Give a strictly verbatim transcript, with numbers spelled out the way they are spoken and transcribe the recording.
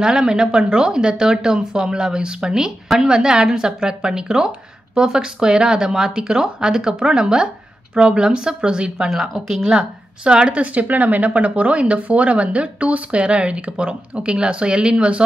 அதனால் நம்ம என்ன பண்ணுறோம்? இந்த தேர்ட் டேர்ம் ஃபார்முலாவை யூஸ் பண்ணி ஒன் வந்து add and subtract பண்ணிக்கிறோம். பர்ஃபெக்ட் ஸ்கொயராக அதை மாற்றிக்கிறோம். அதுக்கப்புறம் நம்ம ப்ராப்ளம்ஸை ப்ரொசீட் பண்ணலாம், ஓகேங்களா? ஸோ அடுத்த ஸ்டெப்பில் நம்ம என்ன பண்ண போகிறோம்? இந்த ஃபோரை வந்து டூ ஸ்கொயராக எழுதிக்க போகிறோம், ஓகேங்களா? So L inverse.